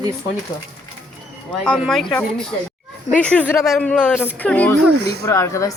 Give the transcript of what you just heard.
Değil, Sonic o. Vay Abi be, Minecraft. bitirmişler. 500 lira ben bunu alırım. O Creeper arkadaş.